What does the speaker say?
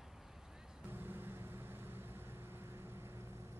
(no speech)